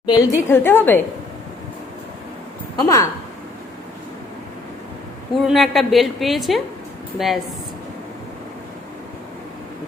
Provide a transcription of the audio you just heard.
Belt দিয়ে খেলতে হবে। ওমা, পুরনো একটা বেল্ট পেয়েছে, ব্যাস।